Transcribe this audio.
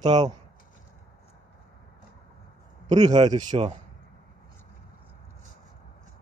Стал. Прыгает и все.